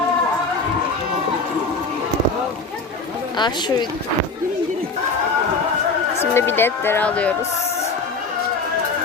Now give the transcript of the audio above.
Ah şu. Şimdi biletleri alıyoruz.